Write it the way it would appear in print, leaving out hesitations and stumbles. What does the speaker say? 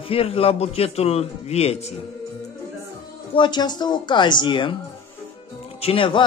La buchetul vieții. Cu această ocazie, cineva